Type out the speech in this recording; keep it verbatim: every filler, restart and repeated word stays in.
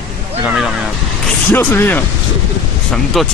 Mira, mira, mira. Dios mío. Santo.